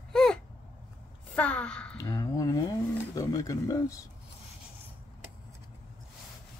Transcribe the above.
Five. One more without making a mess.